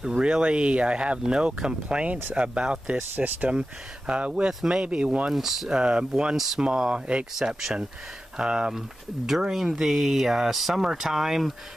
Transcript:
Really, I have no complaints about this system, with maybe one small exception. During the summertime,